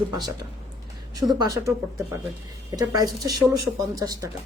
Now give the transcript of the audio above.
পাশাটা, শুধু পাশাটাও পড়তে পারবেন। এটা প্রাইস হচ্ছে 1650 টাকা।